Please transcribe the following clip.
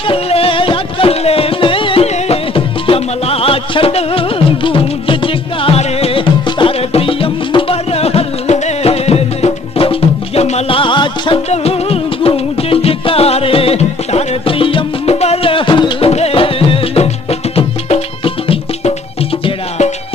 کلے آ کلے نیں۔ یملا چھڈن گونج جکارے، دھرتی امبر ہلے نیں۔ یملا چھڈن گونج جکارے، دھرتی امبر ہلے نیں۔ جیہڑا۔